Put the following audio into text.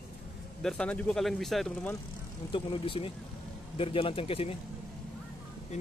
Dari sana juga kalian bisa ya teman-teman untuk menuju sini, dari Jalan Cengkeh sini.